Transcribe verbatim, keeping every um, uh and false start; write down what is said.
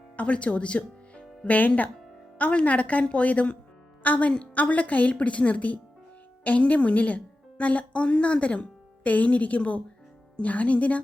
അവൾ ചോദിച്ചു. വേണ്ട. അവൾ നടക്കാൻ പോയതും അവൻ അവളുടെ കയ്യിൽ പിടിച്ചു നിർത്തി. എന്റെ മുന്നിൽ നല്ല ഒന്നാം തരം തേനിരിക്കുമ്പോൾ ഞാൻ എന്തിനാ?